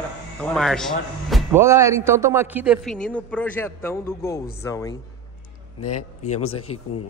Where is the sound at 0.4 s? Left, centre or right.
Centre.